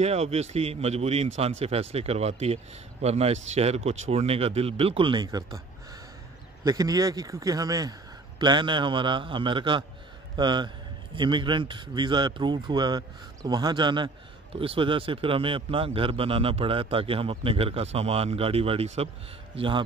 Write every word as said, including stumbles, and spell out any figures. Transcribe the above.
है ऑब्वियसली मजबूरी इंसान से फ़ैसले करवाती है, वरना इस शहर को छोड़ने का दिल बिल्कुल नहीं करता। लेकिन यह है कि क्योंकि हमें प्लान है हमारा America immigrant visa approved हुआ है तो वहाँ जाना है, तो इस वजह से फिर हमें अपना घर बनाना पड़ा है ताकि हम अपने घर का सामान, गाड़ी वाड़ी सब यहाँ।